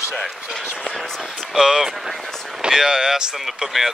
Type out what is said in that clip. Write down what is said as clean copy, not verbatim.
Sack, was that a Yeah, I asked them to put me at